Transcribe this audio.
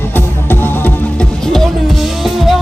เขียวเหลือ